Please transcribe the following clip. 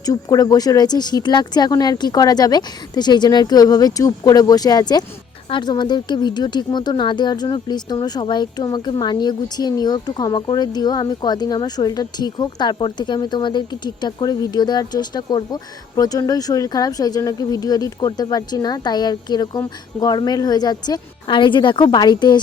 চুপ করে বসে রয়েছে, শীত লাগছে এখন আর কি করা যাবে, তো সেই জন্য আর কি ওইভাবে চুপ করে বসে আছে। আর তোমাদেরকে ভিডিও ঠিকমতো না দেওয়ার জন্য প্লিজ তোমরা সবাই একটু আমাকে মানিয়ে গুছিয়ে নিও, একটু ক্ষমা করে দিও। আমি কদিন আমার শরীরটা ঠিক হোক, তারপর থেকে আমি তোমাদেরকে ঠিকঠাক করে ভিডিও দেওয়ার চেষ্টা করব। প্রচণ্ডই শরীর খারাপ, সেই জন্য কি ভিডিও এডিট করতে পারছি না, তাই আর কি এরকম গরমেল হয়ে যাচ্ছে। আর এই যে দেখো বাড়িতে।